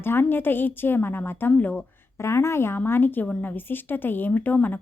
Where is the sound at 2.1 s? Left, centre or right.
Left.